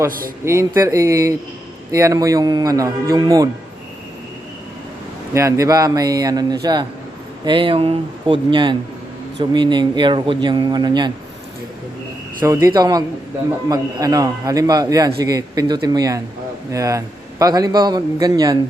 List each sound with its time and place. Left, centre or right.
0.4 s a man's voice: centre
5.3 s a man's voice: centre
12.6 s a man's voice: centre